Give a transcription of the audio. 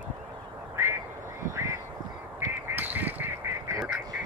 (no speech)